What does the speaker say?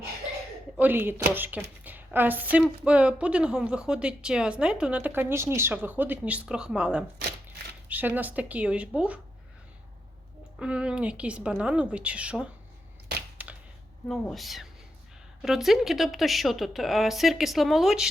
Олії трошки. З цим пудингом виходить, знаєте, вона така ніжніша виходить, ніж з крохмалем. Ще в нас такий ось був. Якийсь банановий чи що. Ну ось. Родзинки, тобто що тут? Сир кисломолочний.